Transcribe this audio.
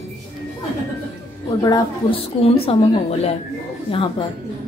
और बड़ा पुरसकून सा माहौल है यहाँ पर।